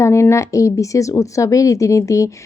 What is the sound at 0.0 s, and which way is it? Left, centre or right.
A woman's voice, left.